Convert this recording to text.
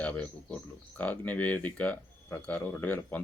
51 కోట్లు. కాగ్ నివేదిక ప్రకారం 2019.